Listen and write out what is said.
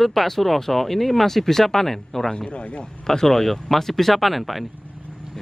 Menurut Pak Suroso, ini masih bisa panen orangnya? Suroyo. Pak Suroyo, masih bisa panen Pak ini?